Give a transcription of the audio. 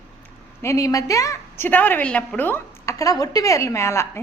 నేను ఈ మధ్య చిదంబరం వెళ్ళినప్పుడు అక్కడ ఒట్టివేర్ల మేళ.